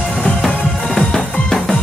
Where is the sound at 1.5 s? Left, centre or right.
Centre.